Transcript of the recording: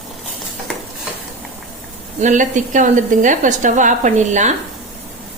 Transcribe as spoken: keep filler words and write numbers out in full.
நல்லா திக்காக வந்துடுதுங்க. இப்போ ஸ்டவ் ஆஃப் பண்ணிடலாம்.